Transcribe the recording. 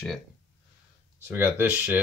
Shit. So we got this shit.